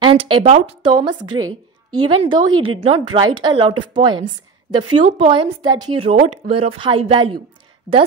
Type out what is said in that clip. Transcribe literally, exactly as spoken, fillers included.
And about Thomas Gray, even though he did not write a lot of poems, the few poems that he wrote were of high value. Thus,